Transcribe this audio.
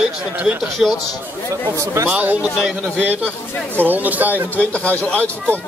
Van 20 shots. Normaal 149 voor 125. Hij is al uitverkocht.